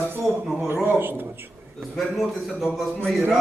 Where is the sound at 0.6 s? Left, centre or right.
Right.